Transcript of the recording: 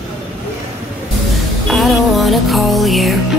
I don't wanna call you.